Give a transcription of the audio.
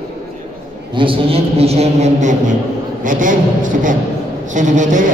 Если нет, включаем рандомно. Готов, Степан? Судьи готовы?